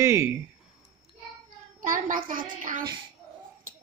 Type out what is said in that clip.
Jangan.